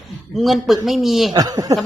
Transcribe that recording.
เงินปึกไม่มี